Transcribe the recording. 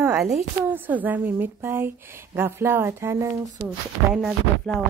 Alaikum. So za mu meat pie. Ga fulawa ta nan. So bayan na zuba fulawa.